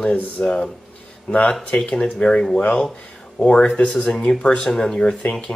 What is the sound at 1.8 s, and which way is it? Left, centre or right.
Speech, centre.